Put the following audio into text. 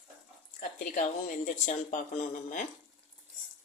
கத்திரிக்காவும் வெந்துடுச்சான்னு பார்க்கணும் நம்ம.